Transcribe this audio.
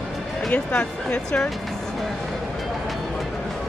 I guess that's Skechers.